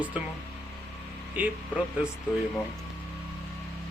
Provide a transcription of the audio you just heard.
Пустимо і протестуємо.